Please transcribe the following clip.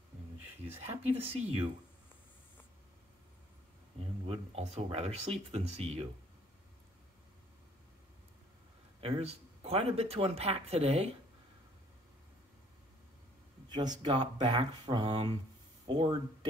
And she's happy to see you. And would also rather sleep than see you. There's quite a bit to unpack today. Just got back from 4